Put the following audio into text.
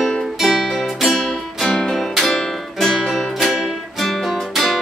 (no speech)